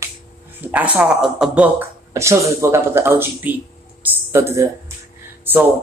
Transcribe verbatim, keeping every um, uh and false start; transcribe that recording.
I saw a, a book, a children's book about the L G B T. So.